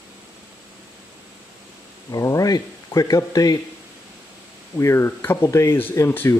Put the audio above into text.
All right, quick update. We are a couple days into